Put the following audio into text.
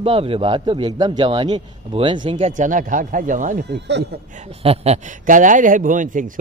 बाप रे बाप, तो एकदम जवानी, भुवन सिंह का चना खा खा जवान हुई। कराए रहे भुवन सिंह।